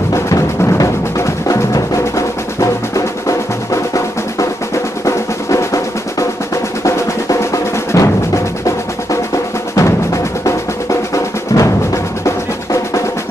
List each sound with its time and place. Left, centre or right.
0.1 s music: left
5.0 s drum roll: left
9.8 s percussion: left